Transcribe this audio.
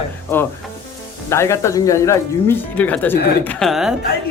날 갖다 준 게 아니라 유미를 갖다 준 거니까.